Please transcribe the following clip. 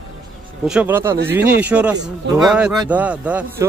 Ну что, братан, извини еще раз. Бывает, да, все.